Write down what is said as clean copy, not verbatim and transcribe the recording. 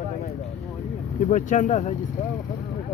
یہ بچہ اندا سا جی۔